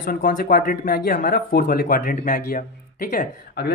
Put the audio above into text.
1 कौन से क्वाड्रेंट में आ गया हमारा, फोर्थ वाले क्वाड्रेंट में आ गया, ठीक है। अगला।